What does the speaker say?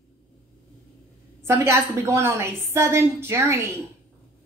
Some of you guys could be going on a southern journey.